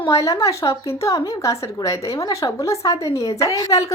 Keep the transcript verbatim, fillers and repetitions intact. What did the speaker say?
ময়লা না সব কিন্তু আমি গাছের গোড়ায় দিই, মানে সবগুলো ছাদে নিয়ে যাই। এই ব্যালকনি।